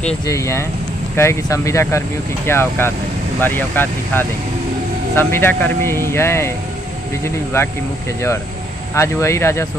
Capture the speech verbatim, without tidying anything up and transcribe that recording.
राकेश जी हैं, कहे कि संविदा कर्मियों की क्या औकात है, तुम्हारी औकात दिखा देंगे। संविदा कर्मी ही है बिजली विभाग की मुख्य जड़। आज वही राजस्व।